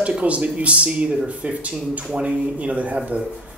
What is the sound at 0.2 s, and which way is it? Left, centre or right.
Speech, right.